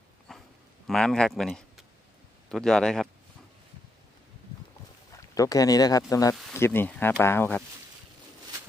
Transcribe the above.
หมานครับมื้อนี้ สุดยอดเลยครับ จบแค่นี้แล้วครับสำหรับคลิปนี้หาปลาเฮาครับ